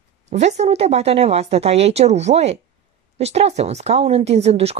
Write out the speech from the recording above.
Vezi să nu te bată nevastă-ta, i-ai cerut voie?" Își trase un scaun întinzându-și.